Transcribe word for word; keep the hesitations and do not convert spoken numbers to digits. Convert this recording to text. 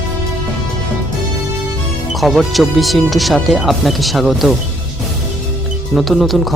খবর চব্বিশ ইন্টুর সাথে আপনাকে স্বাগত। নতুন নতুন।